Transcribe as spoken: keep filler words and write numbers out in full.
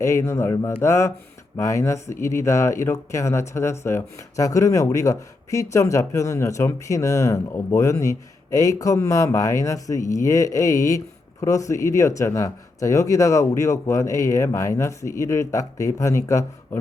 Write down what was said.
A는 얼마다? 마이너스 일이다. 이렇게 하나 찾았어요. 자, 그러면 우리가 P점 좌표는요. 점 P는 어, 뭐였니? A, 마이너스 이의 A 플러스 일이었잖아. 자, 여기다가 우리가 구한 A에 마이너스 일을 딱 대입하니까.